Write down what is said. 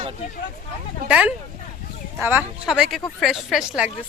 ডান। বাবা, সবাইকে খুব ফ্রেশ ফ্রেশ লাগছে।